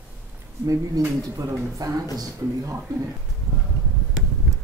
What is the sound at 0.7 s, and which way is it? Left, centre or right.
Speech, right.